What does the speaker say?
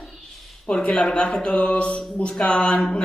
Porque la verdad es que todos buscan una